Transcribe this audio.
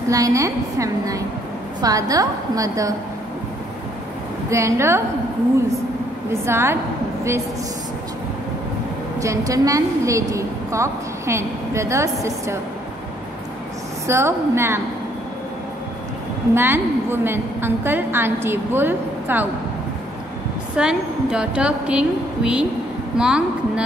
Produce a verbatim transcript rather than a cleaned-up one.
Masculine and feminine. Father, mother, gander, goose, wizard, witch, gentleman, lady, cock, hen, brother, sister, sir, ma'am, man, woman, uncle, auntie, bull, cow, son, daughter, king, queen, monk, nun.